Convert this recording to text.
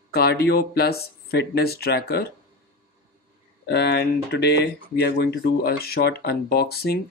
CardioPlus fitness tracker, and today we are going to do a short unboxing